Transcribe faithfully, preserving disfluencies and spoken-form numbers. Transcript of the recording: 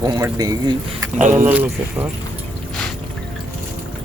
Mending iki. Alunan misi.